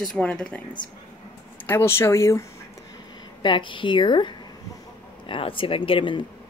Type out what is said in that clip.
Just one of the things. I will show you back here. Let's see if I can get him in.